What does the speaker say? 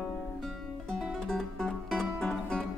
(no speech)